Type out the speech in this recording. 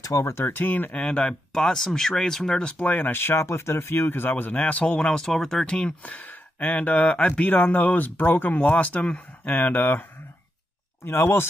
12 or 13, and I bought some Schrades from their display, and I shoplifted a few because I was an asshole when I was 12 or 13. And I beat on those, broke them, lost them, and you know, I will